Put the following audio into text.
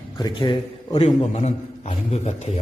그렇게 어려운 것만은 아닌 것 같아요.